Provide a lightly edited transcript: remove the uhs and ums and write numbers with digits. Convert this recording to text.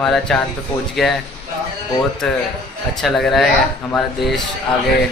हमारा चांद पे पहुंच गया है, बहुत अच्छा लग रहा है, हमारा देश आगे।